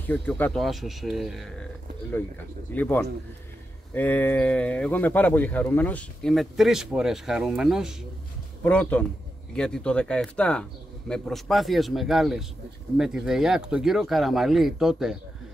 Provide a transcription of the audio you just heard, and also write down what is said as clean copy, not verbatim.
Και ο κάτω άσος λογικά. Λοιπόν, εγώ είμαι πάρα πολύ χαρούμενος, είμαι τρεις φορές χαρούμενος. Πρώτον, γιατί το 17 με προσπάθειες μεγάλες με τη ΔΕΥΑΚ, τον κύριο Καραμανλή τότε.